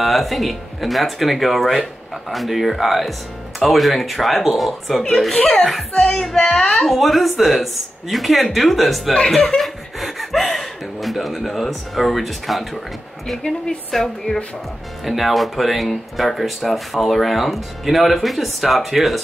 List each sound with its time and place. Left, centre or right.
0.0 s speech: centre
6.4 s a woman's voice: centre
6.7 s speech: centre
9.3 s chuckle: centre
14.0 s speech: centre
15.0 s speech: centre